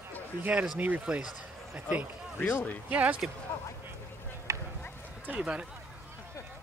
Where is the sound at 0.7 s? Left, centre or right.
Right.